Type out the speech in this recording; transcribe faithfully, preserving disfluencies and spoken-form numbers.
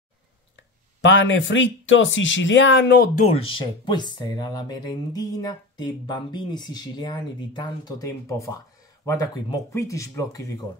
Pane fritto siciliano dolce. Questa era la merendina dei bambini siciliani di tanto tempo fa. Guarda qui, mo qui ti sblocchi il ricordo.